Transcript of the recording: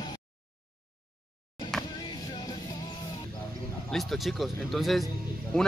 Listo, chicos, entonces una